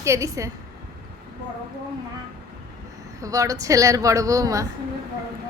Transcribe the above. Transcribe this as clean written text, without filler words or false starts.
কে দিছে? বড় ছেলে আর বড় বৌমা।